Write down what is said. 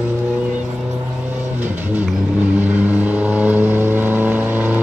(no speech)